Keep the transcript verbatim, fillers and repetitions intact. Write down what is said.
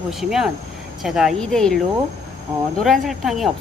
보시면 제가 이 대 일로 어, 노란 설탕이 없.